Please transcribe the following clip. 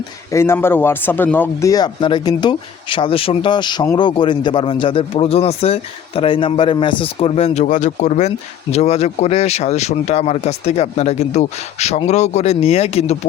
এই নাম্বারে হোয়াটসঅ্যাপে নক দিয়ে আপনারা কিন্তু সাজেশনটা সংগ্রহ করে নিতে পারবেন। যাদের প্রয়োজন আছে তারা এই নাম্বারে মেসেজ করবেন, যোগাযোগ করবেন। যোগাযোগ করে সাজেশনটা আমার কাছ থেকে আপনারা কিন্তু সংগ্রহ করে নিয়ে কিন্তু।